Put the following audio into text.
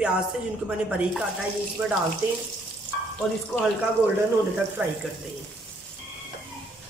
प्याज से जिनको मैंने बारीक काटा है, ये इसमें डालते हैं और इसको हल्का गोल्डन होने तक फ्राई करते हैं।